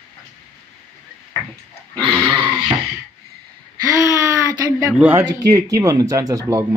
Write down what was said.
लु, आज के के भन्नु चाहन्छस् ब्लगमा?